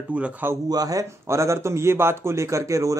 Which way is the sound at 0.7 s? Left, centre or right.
Right.